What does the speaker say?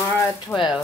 Tomorrow at 12.